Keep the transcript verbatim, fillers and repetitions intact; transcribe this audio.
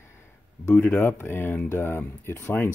Boot it up, and um, it finds